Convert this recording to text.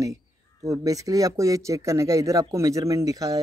नहीं। तो बेसिकली आपको ये चेक करने का, इधर आपको मेजरमेंट दिखाया।